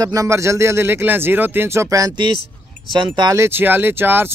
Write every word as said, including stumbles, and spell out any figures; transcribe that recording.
Number जल्दी जल्दी लिख लें, जीरो तीन सौ पैंतीस सैंतालीस छियालीस चार।